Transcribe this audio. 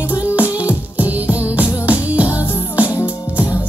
With me, even through the ups and downs.